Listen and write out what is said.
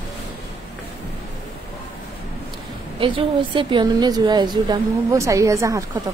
এইযোৰ হৈছে পিয়নুনীয়া যোৰা, এযোৰ দাম হ'ব 4700 টকা।